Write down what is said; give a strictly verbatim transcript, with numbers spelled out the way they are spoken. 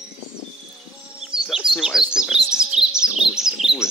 Да, снимай, снимай. Такую, такую.